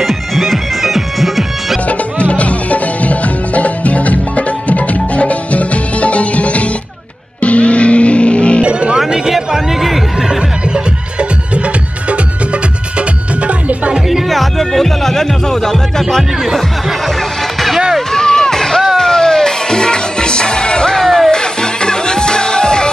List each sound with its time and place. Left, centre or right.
0.0 s music: centre
1.9 s music: left
8.6 s music: right
9.3 s chatter: centre
10.7 s music: right
13.5 s music: right
14.3 s music: centre
18.1 s music: centre
21.0 s music: centre